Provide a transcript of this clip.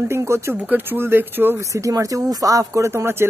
করছো, বুকের চুল দেখছো, সিটি মারছে, উফ আফ করে তোমরা।